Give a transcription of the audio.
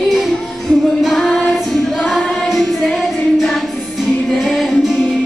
Who am I to be blind and pretending not to see them?